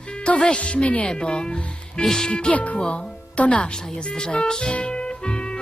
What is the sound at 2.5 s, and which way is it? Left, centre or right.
Speech, left.